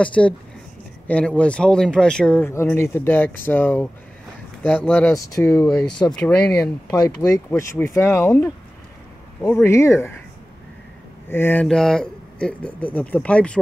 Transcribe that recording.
Tested, and it was holding pressure underneath the deck, so that led us to a subterranean pipe leak, which we found over here. And the pipes were